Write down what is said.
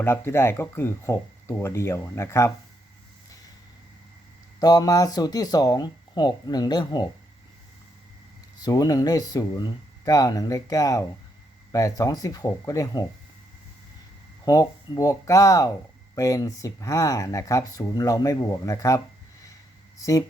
ลัพธ์ที่ได้ก็คือ 6 ตัวเดียวนะครับ ต่อมาสูตรที่ 2 6 1 ได้ 6 0 1 ได้ 0 9 1 ได้ 9 8 2 16 ก็ได้ 6 6 บวก 9 เป็น 15 นะครับ 0 เราไม่บวกนะครับ 10